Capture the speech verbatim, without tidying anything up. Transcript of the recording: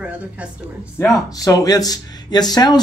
Other customers. Yeah, so it's it sounds.